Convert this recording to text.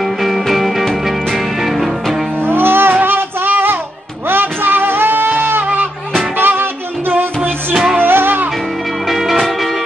Oh, all I can do is wish you well.